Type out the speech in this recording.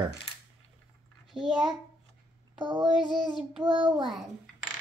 Here, but where's is blue one?